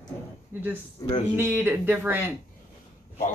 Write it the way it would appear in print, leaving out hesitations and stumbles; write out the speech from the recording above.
You just need different.